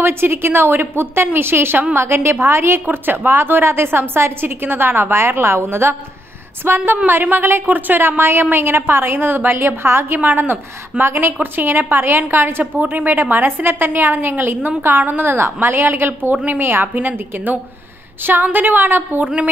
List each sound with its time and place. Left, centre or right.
0.0 s a woman's voice: right
8.2 s a woman's voice: right
10.1 s a woman's voice: right